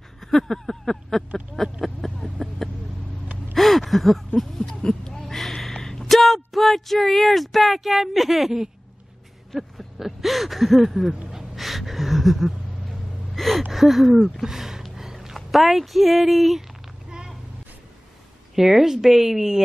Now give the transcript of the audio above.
Don't put your ears back at me! Bye, kitty. Here's baby.